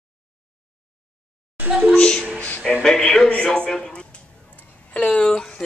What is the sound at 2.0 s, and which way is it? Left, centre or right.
Speech, centre.